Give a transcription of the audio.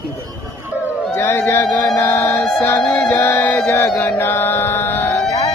Joy Jagannath Swami, Joy Jagannath.